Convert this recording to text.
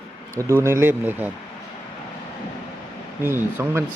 มาดูในเล่มเลยครับ นี่